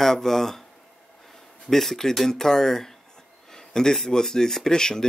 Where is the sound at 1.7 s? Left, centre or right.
Centre.